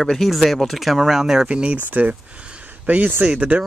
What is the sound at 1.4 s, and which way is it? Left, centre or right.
Speech, right.